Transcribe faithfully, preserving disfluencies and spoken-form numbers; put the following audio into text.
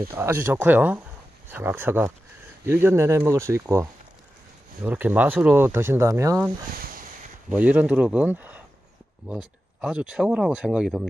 아주 좋고요. 사각사각 일 년 내내 먹을 수 있고, 이렇게 맛으로 드신다면 뭐 이런 두릅은 뭐 아주 최고라고 생각이 듭니다.